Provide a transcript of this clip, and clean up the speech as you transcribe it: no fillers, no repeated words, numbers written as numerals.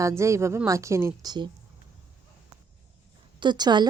সাহায্যে এইভাবে মাখিয়ে নিচ্ছি। তো চলো।